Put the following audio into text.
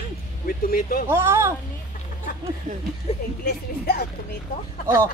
With tomato? Oo. English without tomato. Oh.